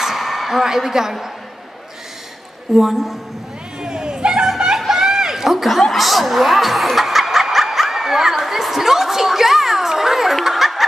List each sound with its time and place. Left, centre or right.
0.0 s a sound: centre
2.7 s a woman's voice: centre
3.8 s a sound: centre
4.7 s snicker: centre
5.8 s speech: centre
10.4 s snicker: centre